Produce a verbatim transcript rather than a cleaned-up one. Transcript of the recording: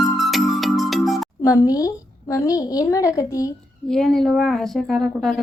Mummy, mummy, ಏನು ಮಾಡಕತ್ತಿ? ಏನಿಲ್ಲವ್ವ, ಹಸಿ ಖಾರ ಕುಟಾಕ.